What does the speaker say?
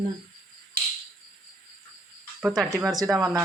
ഇപ്പോൾ തട്ടിമറിച്ചിടാൻ വന്നാണ്.